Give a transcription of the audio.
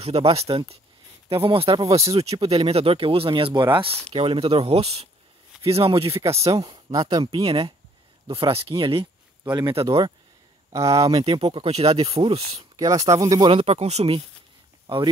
Ajuda bastante. Então eu vou mostrar para vocês o tipo de alimentador que eu uso nas minhas borás, que é o alimentador rosso. Fiz uma modificação na tampinha, né, do frasquinho ali, do alimentador. Aumentei um pouco a quantidade de furos, porque elas estavam demorando para consumir.